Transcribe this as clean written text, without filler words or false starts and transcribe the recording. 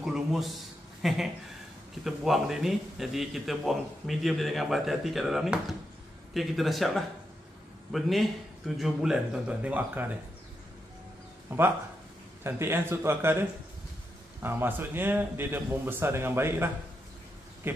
Lumus. Kita buang dia ni. Jadi kita buang medium dia dengan berhati-hati kat dalam ni. Okey, kita dah siap lah. Benih 7 bulan tuan-tuan. Tengok akar dia. Nampak? Cantik kan struktur akar dia? Maksudnya dia dah membesar dengan baik lah. Okey.